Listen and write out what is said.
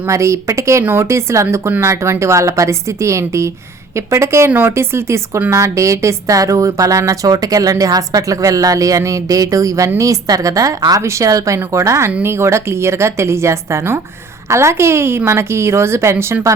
మరి ఇప్పటికే నోటీసులు అందుకున్నటువంటి వాళ్ళ పరిస్థితి ఏంటి? ఇప్పటికే నోటీసులు తీసుకున్న డేట్ ఇస్తారు, పలానా చోటుకి వెళ్ళండి, హాస్పిటల్కి వెళ్ళాలి అని డేటు ఇవన్నీ ఇస్తారు కదా. ఆ విషయాలపైన కూడా అన్నీ కూడా క్లియర్గా తెలియజేస్తాను. అలాగే మనకి ఈరోజు పెన్షన్.